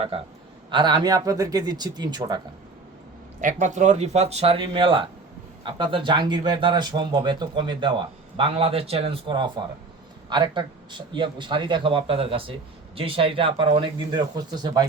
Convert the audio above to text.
টাকা, আর আমি আপনাদেরকে দিচ্ছি 300 টাকা। একমাত্র রিফাত শাড়ি মেলা আপনাদের জাহাঙ্গীর ভাইয়ের দ্বারা সম্ভব এত কমে দেওয়া, বাংলাদেশ চ্যালেঞ্জ করা অফার। আরেকটা শাড়ি দেখাবো আপনাদের কাছে, যে শাড়িটা আপনারা অনেক দিন ধরে খুঁজতেছে ভাই।